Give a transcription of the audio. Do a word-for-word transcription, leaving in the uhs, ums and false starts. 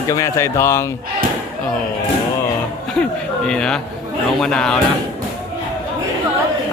เจ้าแม่ไทรทอง โอ้โห นี่นะ น้องมะนาวนะ